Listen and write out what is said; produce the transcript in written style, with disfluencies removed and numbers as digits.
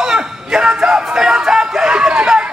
Get on top, stay on top, Katie, get your back.